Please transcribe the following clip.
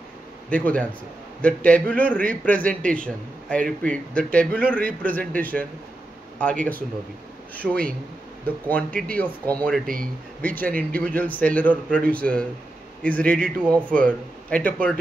देखो ध्यान से, the tabular representation, I repeat, the tabular representation, आगे का सुनो अभी, showing the quantity of commodity which an individual seller or producer is ready to offer at a particular.